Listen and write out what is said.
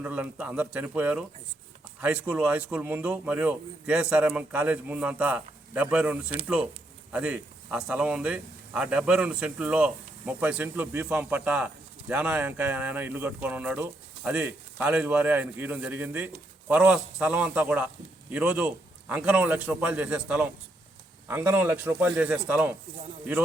అందరు చనిపోయారు. High school ముందు మరియు కేఎస్ఆర్ఎం కాలేజ్ ముందు అంతా 72 సెంట్లు అది ఆ స్థలం ఉంది. ఆ 72 సెంట్లలో 30 సెంట్లు బీఫామ్ పట్టా జానా వెంకయ్య ఆయన ఇల్లు కట్టుకొని ఉన్నాడు. అది కాలేజీ వారే ఆయనకి ఇవ్వడం జరిగింది. కొరవ స్థలం అంతా కూడా ఈరోజు అంకణం ₹1,00,000 చేసే స్థలం, అంకణం ₹1,00,000 చేసే స్థలం ఈరోజు.